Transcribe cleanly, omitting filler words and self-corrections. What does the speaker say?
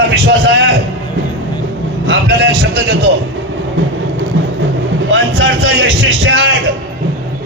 विश्वास आहे. आपल्याला एक शब्द देतो, मंचरचं ST stand.